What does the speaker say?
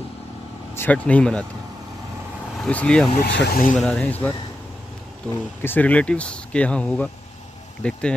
छठ नहीं मनाते, तो इसलिए हम लोग छठ नहीं मना रहे हैं इस बार। तो किसी रिलेटिव्स के यहाँ होगा, देखते हैं।